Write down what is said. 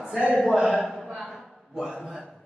سالب 1 1.